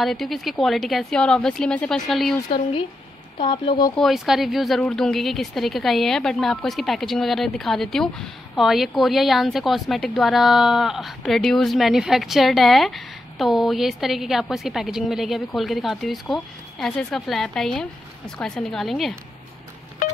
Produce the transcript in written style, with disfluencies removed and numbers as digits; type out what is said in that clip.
देती हूँ कि इसकी क्वालिटी कैसी है और ऑब्वियसली मैं इसे पर्सनली यूज़ करूँगी तो आप लोगों को इसका रिव्यू ज़रूर दूंगी कि किस तरीके का ये है। बट मैं आपको इसकी पैकेजिंग वगैरह दिखा देती हूँ। और ये कोरिया यान से कॉस्मेटिक द्वारा प्रोड्यूस्ड मैन्युफैक्चर्ड है। तो ये इस तरीके की आपको इसकी पैकेजिंग मिलेगी। अभी खोल के दिखाती हूँ इसको। ऐसे इसका फ्लैप है ये, इसको ऐसे निकालेंगे।